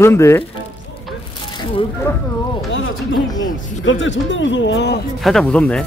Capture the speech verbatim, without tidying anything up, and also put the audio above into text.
그런데? 왜 쫄았어요? 아, 나 존나 무서워. 갑자기 존나 무서워. 살짝 무섭네.